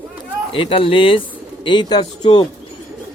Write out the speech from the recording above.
এই তার লেজ, এই তার চোখ।